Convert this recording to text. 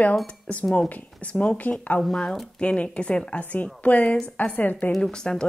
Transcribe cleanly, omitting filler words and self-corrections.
Felt Smoky. Smoky ahumado, tiene que ser así. Puedes hacerte looks tanto